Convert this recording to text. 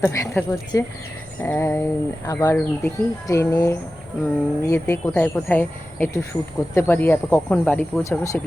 ব্যথা করছে। আবার দেখি ট্রেনে ইয়েতে কোথায় কোথায় একটু শ্যুট করতে পারি, কখন বাড়ি পৌঁছাবো সেগুলো।